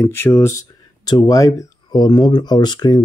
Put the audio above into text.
Choose to wipe or move our screen.